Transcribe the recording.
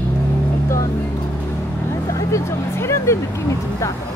어떤 하여튼 좀 세련된 느낌이 든다.